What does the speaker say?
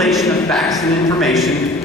Of facts and information.